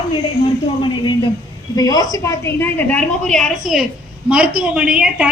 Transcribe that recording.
கால்நடை மருத்துவமனை வேண்டும். இப்ப யோசிச்சு பார்த்தீங்கன்னா இந்த தருமபுரி அரசு மருத்துவமனையை.